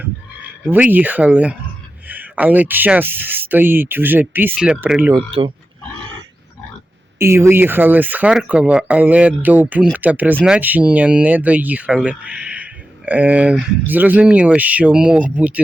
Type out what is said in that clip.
Виїхали, але час стоїть вже після прильоту. І виїхали з Харкова, але до пункту призначення не доїхали. Зрозуміло, що мог бути.